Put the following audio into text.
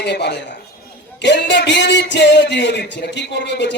পারে না। কেন্দ্র দিয়ে দিচ্ছে, দিয়ে দিচ্ছে না, কি করবে বেচারা?